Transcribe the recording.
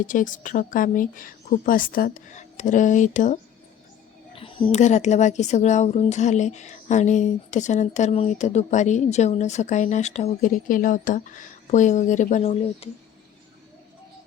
Extra कामे खूप असतात. तर इथं घरातलं बाकी सगळं आवरून झालं आहे आणि त्याच्यानंतर मग इथं दुपारी जेवणं, सकाळी नाश्ता वगैरे केला होता, पोहे वगैरे बनवले होते.